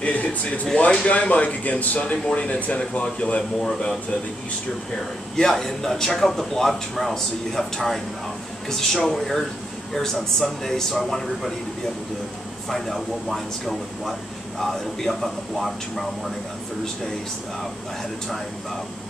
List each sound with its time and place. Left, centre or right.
0.0 s a sound: left
0.7 s speech: left
3.6 s speech: centre
5.4 s speech: centre
12.6 s speech: centre